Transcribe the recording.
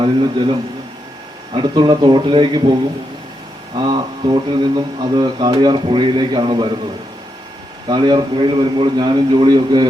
മലിനജലം അടുത്തുള്ള തോട്ടിലേക്ക് പോകും. ആ തോട്ടിൽ നിന്നും അത് കാളിയാർ പുഴയിലേക്കാണ് വരുന്നത്. കാളിയാർ പുഴയിൽ വരുമ്പോൾ ഞാനും ജോളിയൊക്കെ